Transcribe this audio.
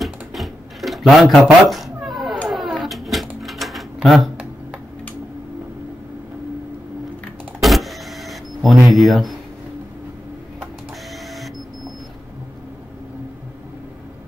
Lan kapat. Heh. O neydi ya?